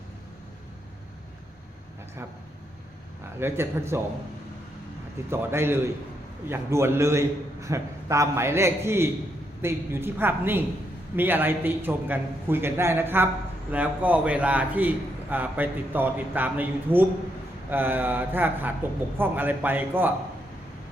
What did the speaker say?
นะครับ เหลือ7,200ติดต่อได้เลยอย่างด่วนเลย ตามหมายเลขที่ติดอยู่ที่ภาพนิ่ง มีอะไรติชมกันคุยกันได้นะครับ แล้วก็เวลาที่ไปติดต่อติดตามใน YouTube ถ้าขาดตกบกพร่องอะไรไปก็